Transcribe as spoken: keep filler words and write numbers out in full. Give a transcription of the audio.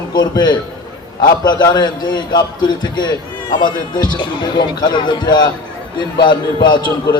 করবে। আপনারা জানেন যে এই গাবতলী থেকে আমাদের দেশনেত্রী বেগম খালেদা জিয়া তিনবার নির্বাচন করে।